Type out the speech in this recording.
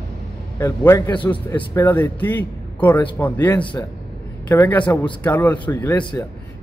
El buen Jesús espera de ti correspondencia, que vengas a buscarlo a su iglesia.